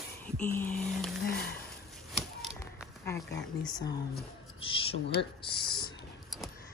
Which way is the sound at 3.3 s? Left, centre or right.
Centre.